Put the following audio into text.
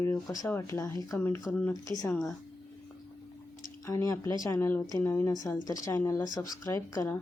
Video कसा वाटला हे कमेंट करून नक्की सांगा आणि आपल्या चॅनलवरती नवीन असाल तर चॅनलला सबस्क्राईब करा.